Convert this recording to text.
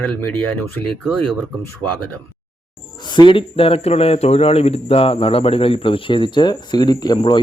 Media ന്യൂസിലേക്ക് ഏവർക്കും സ്വാഗതം. സിഡിറ്റ് ഡയറക്ടറുടെ തൊഴിലാളി വിരുദ്ധ നടപടികളിൽ പ്രതിഷേധിച്ച് സിഡിറ്റ് എംപ്ലോയി.